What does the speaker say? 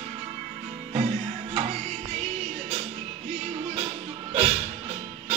Every need He will supply.